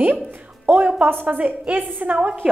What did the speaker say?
Ou eu posso fazer esse sinal aqui,